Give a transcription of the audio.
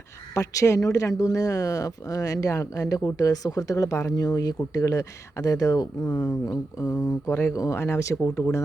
പക്ഷേ എന്നോട് രണ്ട് മൂന്ന് എന്റെ സുഹൃത്തുക്കൾ പറഞ്ഞു, ഈ കുട്ടികൾ അതായത് കുറേ അനാവശ്യ കൂട്ടുകൂടുക.